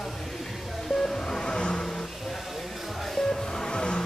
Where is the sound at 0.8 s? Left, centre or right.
Centre.